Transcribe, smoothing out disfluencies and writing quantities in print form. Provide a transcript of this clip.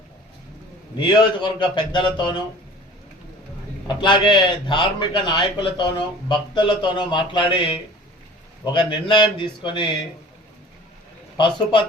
నియోజకవర్గ పెద్దలతోనూ అట్లాగే ధార్మిక నాయకులతోనూ భక్తులతోనూ మాట్లాడి ఒక నిర్ణయం తీసుకొని పశుపతి.